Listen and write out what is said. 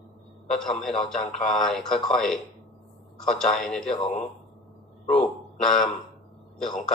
แล้วทำให้เราจางคลายค่อยๆ เข้าใจในเรื่องของ รูปนามเรื่องของ